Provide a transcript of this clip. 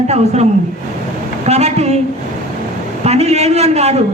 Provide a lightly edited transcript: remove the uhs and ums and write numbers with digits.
అవసరం ఉంది. కాబట్టి పని లేదు అని కాదు.